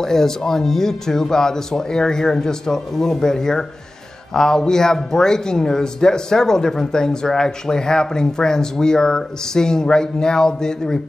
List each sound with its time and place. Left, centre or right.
0.0 s speech: centre